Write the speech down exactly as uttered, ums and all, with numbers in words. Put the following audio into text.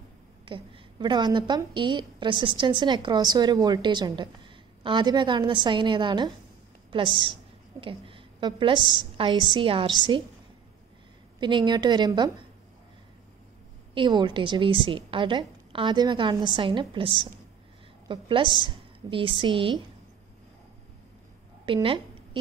Okay, ഇവിടെ വന്നപ്പം ഈ റെസിസ്റ്റൻസിന് അക്രോസ് ഒരു വോൾട്ടേജ് ഉണ്ട്. ആദ്യമേ കാണുന്ന സൈൻ ഏതാണ്? പ്ലസ്. ഓക്കെ, അപ്പോൾ plus I C R C. പിന്നെ ഇങ്ങോട്ട് വരുമ്പം ഈ voltage V C, അവിടെ ആദ്യമേ കാണുന്ന സൈന് പ്ലസ്. അപ്പോൾ plus V C E, പിന്നെ.